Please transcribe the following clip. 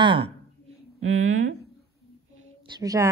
嗯，是不是啊？